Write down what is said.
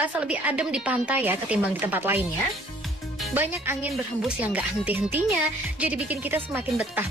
Rasa lebih adem di pantai ya ketimbang di tempat lainnya. Banyak angin berhembus yang gak henti-hentinya, jadi bikin kita semakin betah.